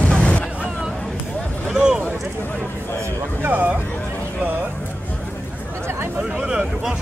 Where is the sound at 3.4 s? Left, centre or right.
Right.